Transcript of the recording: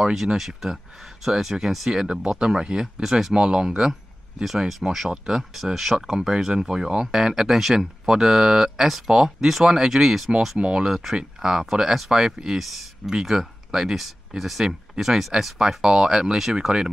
Original shifter. So as you can see at the bottom right here, this one is more longer, this one is more shorter. It's a short comparison for you all. And attention, for the S4, this one actually is more smaller tread. For the S5 is bigger, like this. It's the same. This one is S5, or at Malaysia we call it the